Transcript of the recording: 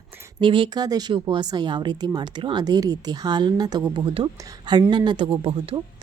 ನೀವು ಏಕಾದಶಿ ಉಪವಾಸ ಯಾವ ರೀತಿ ಮಾಡ್ತೀರೋ ಅದೇ ರೀತಿ ಹಾಲನ್ನು ತಗೋಬಹುದು, ಹಣ್ಣನ್ನು ತಗೋಬಹುದು.